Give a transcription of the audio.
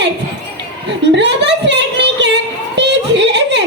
Robots like me can teach lessons.